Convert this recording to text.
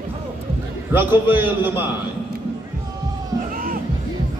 Rakove Lumai.